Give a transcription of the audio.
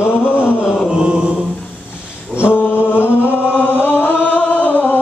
Oh.